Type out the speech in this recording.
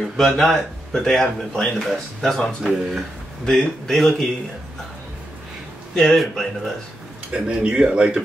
But they haven't been playing the best. That's what I'm saying. Yeah. They lucky. Yeah, they've been playing the best. And then you got like the